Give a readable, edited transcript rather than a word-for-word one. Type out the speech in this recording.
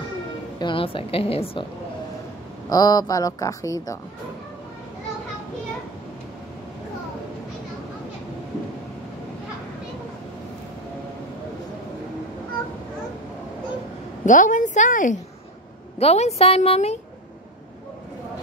Yo no sé qué es eso. Oh, para los cajitos. Go inside. Go inside, mommy.